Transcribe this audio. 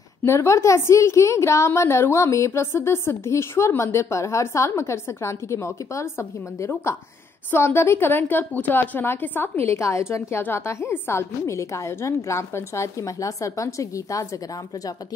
नरवर तहसील के ग्राम नरुआ में प्रसिद्ध सिद्धेश्वर मंदिर पर हर साल मकर संक्रांति के मौके पर सभी मंदिरों का सौंदर्यीकरण कर पूजा अर्चना के साथ मेले का आयोजन किया जाता है। इस साल भी मेले का आयोजन ग्राम पंचायत की महिला सरपंच गीता जगराम प्रजापति।